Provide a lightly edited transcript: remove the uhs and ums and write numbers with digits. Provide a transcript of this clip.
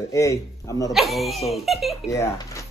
Hey, I'm not a pro, so yeah.